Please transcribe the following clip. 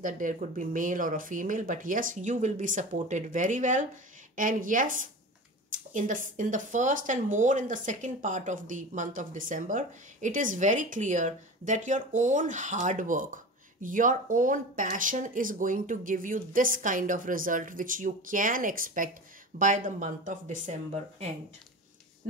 That there could be male or a female, but yes, you will be supported very well. And yes, in the first and more in the second part of the month of December, it is very clear that your own hard work, your own passion is going to give you this kind of result which you can expect by the month of December end.